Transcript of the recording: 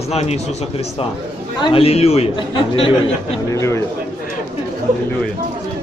Познание Иисуса Христа. Аллилуйя, аллилуйя, аллилуйя, аллилуйя.